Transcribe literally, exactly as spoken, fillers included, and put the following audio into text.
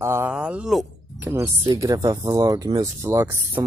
Alô? Que eu não sei gravar vlog, meus vlogs são